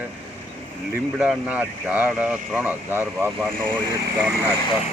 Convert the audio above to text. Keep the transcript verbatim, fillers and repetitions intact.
લીમડાના ઝાડ ત્રણ હજાર વાવવાનો એક ગામના.